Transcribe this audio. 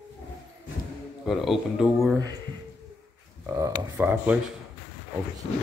Got an open door, fireplace over here.